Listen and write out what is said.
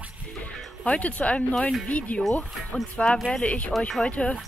Heute zu einem neuen Video und zwar werde ich euch heute